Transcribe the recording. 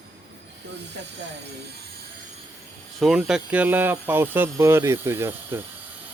सोनटक्का आहे. सोनटक्क्याला पावसात बहर येतो जास्त.